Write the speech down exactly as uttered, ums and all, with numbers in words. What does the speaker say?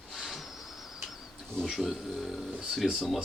Потому что э, средства массовой.